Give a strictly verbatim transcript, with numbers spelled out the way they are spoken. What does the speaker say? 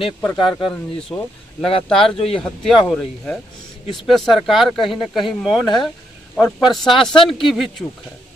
अनेक प्रकार का रंजिश हो, लगातार जो ये हत्या हो रही है, इस पे सरकार कहीं न कहीं मौन है और प्रशासन की भी चूक है।